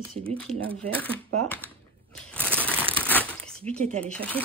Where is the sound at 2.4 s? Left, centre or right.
Centre.